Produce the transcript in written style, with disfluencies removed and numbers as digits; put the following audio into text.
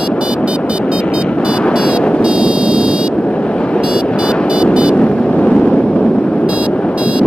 (no speech)